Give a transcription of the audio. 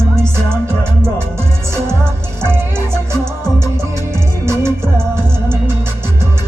ไม่สำคัญหรอก จากนี้จะขอไม่ดีหรือเปล่า